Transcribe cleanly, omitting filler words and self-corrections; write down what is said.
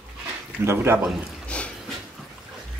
Mtafute hapa nje.